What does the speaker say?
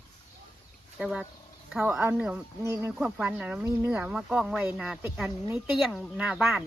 แต่ว่าเขาเอาเนื้อในความฝันน่ะมีเนื้อมากองไว้หน้าเตียงในเตียงหน้าบ้าน